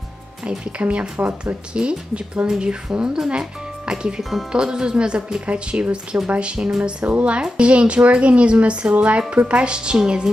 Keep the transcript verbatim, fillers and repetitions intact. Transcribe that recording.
Aí fica a minha foto aqui, de plano de fundo, né? Aqui ficam todos os meus aplicativos que eu baixei no meu celular. Gente, eu organizo meu celular por pastinhas.